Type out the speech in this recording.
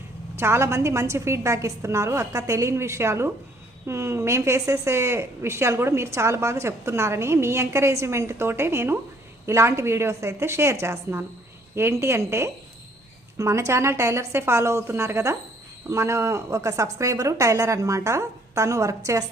చాలామంది మంచి ఫీడ్బ్యాక్ ఇస్తున్నారు. అక్క, తెలియని విషయాలు, మేము ఫేస్ చేసే విషయాలు కూడా మీరు చాలా బాగా చెప్తున్నారని. మీ ఎంకరేజ్మెంట్ తోటే నేను ఇలాంటి వీడియోస్ అయితే షేర్ చేస్తున్నాను. ఏంటి అంటే, మన ఛానల్ టైలర్సే ఫాలో అవుతున్నారు కదా. మన ఒక సబ్స్క్రైబరు టైలర్ అనమాట. తను వర్క్ చేస్తారు.